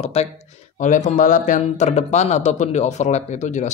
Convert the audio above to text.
Overtake oleh pembalap yang terdepan ataupun di overlap itu jelas.